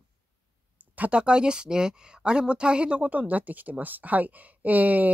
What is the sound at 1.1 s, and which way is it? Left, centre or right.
Speech, centre.